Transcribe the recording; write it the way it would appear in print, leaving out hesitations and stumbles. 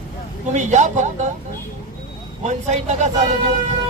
तुम्ही या, फक्त वन साईड नका चालू देऊ.